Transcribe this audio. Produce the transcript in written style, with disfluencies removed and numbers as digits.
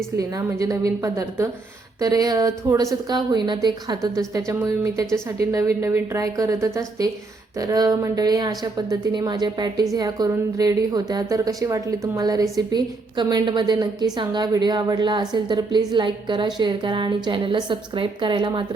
दिसली ना, म्हणजे नवीन पदार्थ, तर थोडंसं का होईना ते खातातच. त्याच्यामुळे मी त्याच्यासाठी नवीन नवीन ट्राय करतच असते. तर मंडळी, अशा पद्धतीने माझ्या पॅटीज ह्या करून रेडी होत्या. तर कशी वाटली तुम्हाला रेसिपी कमेंटमध्ये नक्की सांगा. व्हिडिओ आवडला असेल तर प्लीज लाईक करा, शेअर करा आणि चॅनलला सबस्क्राईब करायला मात्र.